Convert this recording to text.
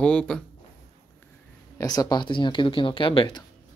Roupa. Essa partezinha aqui do Knock é aberta.